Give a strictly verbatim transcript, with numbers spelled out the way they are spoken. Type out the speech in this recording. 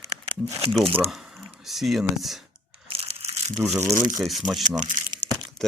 Добра. Сіянець дуже велика і смачна.